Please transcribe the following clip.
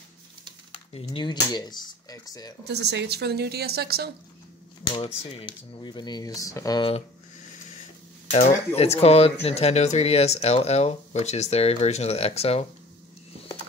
New DS XL. Does it say it's for the new DS XL? Well, let's see. It's in Weebonese. It's called Nintendo 3DS LL, which is their version of the XL.